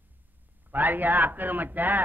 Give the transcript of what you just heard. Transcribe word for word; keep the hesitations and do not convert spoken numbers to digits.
பாரியா அக்கிரமத்தை.